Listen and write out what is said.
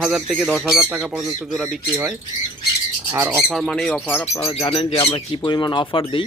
হাজার থেকে 10,000 টাকা পর্যন্ত জোড়া বিক্রি হয়। আর অফার মানেই অফার, আপনারা জানেন যে আমরা কি পরিমাণ অফার দিই।